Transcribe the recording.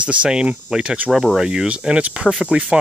The same latex rubber I use, and it's perfectly fine.